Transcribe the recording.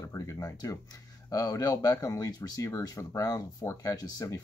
A pretty good night, too. Odell Beckham leads receivers for the Browns with 4 catches, 74.